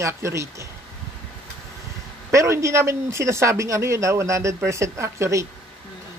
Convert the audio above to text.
Accurate eh. Pero hindi namin sinasabing ano yun, 100% accurate.